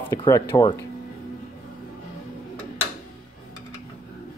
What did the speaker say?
The correct torque.